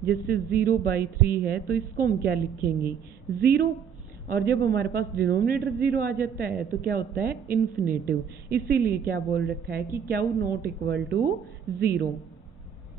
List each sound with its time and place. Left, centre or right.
0.0 s a man's voice: right